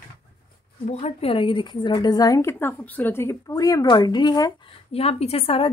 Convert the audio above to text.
बहुत प्यारा। ये देखिए ज़रा डिज़ाइन कितना खूबसूरत है। ये पूरी एम्ब्रॉयडरी है, यहाँ पीछे सारा।